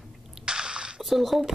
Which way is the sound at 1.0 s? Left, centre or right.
Centre.